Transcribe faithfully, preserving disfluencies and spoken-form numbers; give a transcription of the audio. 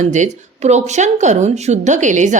म्हणजेच प्रोक्षण करून शुद्ध केले जाते.